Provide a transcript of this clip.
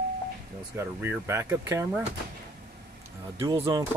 It's got a rear backup camera, dual zone.